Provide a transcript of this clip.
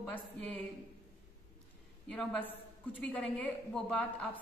बस ये बस कुछ भी करेंगे, वो बात आप।